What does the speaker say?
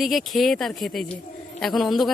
এদিকে খেয়ে তার খেতে যে এখন অন্ধকার।